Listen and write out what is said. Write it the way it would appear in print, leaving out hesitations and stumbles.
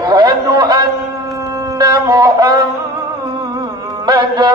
أشهد أن محمدا.